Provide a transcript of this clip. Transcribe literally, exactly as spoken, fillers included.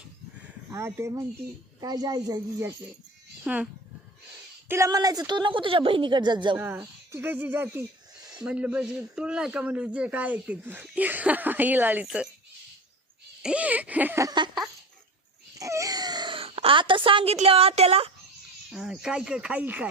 हा, ते म्हणती काय जायचं तिच्याकडे. हं. तिला म्हणायचं तू नको तुझ्या बहिणीकडे जात जाऊ. हा, ती कशी जाती म्हणलं बस तुला नाही का म्हणलं ते काय ऐकते ती. हिलालीच आता सांगितलं आत्याला. हा, काय काय खाई काय.